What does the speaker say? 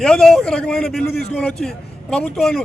ఏదో ఒక రకమైన బిల్లు తీసుకొని వచ్చి ప్రభుత్వాన్ని.